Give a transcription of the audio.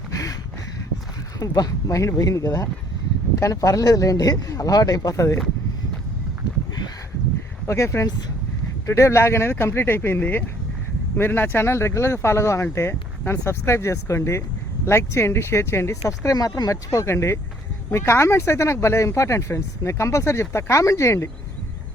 బా మైండ్ పోయింది కదా, కానీ పర్లేదులేండి, అలవాటు అయిపోతుంది. Okay friends, today vlog అనేది కంప్లీట్ అయిపోయింది. మీరు నా ఛానల్ రెగ్యులర్గా ఫాలో కావాలంటే నన్ను సబ్స్క్రైబ్ చేసుకోండి, లైక్ చేయండి, షేర్ చేయండి. సబ్స్క్రైబ్ మాత్రం మర్చిపోకండి. మీ కామెంట్స్ అయితే నాకు భలే ఇంపార్టెంట్ ఫ్రెండ్స్, నేను కంపల్సరీ చెప్తా, కామెంట్ చేయండి.